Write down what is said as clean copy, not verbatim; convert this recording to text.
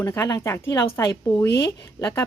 นะคะ หลังจากที่เราใส่ปุ๋ยแล้วก็